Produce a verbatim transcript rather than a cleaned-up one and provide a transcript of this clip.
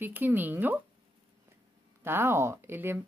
Pequenininho, tá? Ó, ele é